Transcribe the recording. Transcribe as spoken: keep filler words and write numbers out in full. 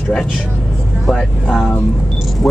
Stretch, but um,